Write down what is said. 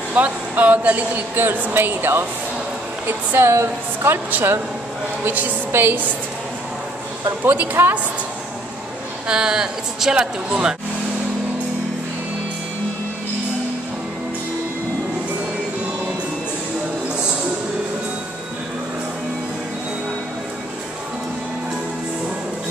What are the little girls made of? It's a sculpture which is based on body cast. It's a gelatin woman.